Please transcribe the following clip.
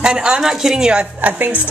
And I'm not kidding you. I think.